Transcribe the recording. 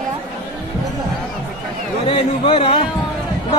ఒరే నువ్వు పోయిరా.